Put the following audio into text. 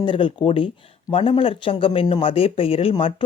கூடி வனமலர்ச் சங்கம் என்னும் அதே பெயரில் மற்றொரு.